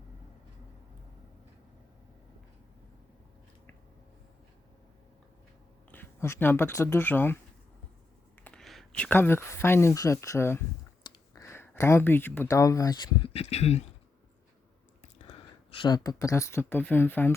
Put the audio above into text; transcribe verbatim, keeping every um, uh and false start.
Można bardzo dużo ciekawych, fajnych rzeczy robić, budować, że po prostu powiem wam,